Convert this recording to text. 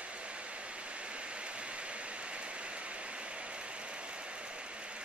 (no speech)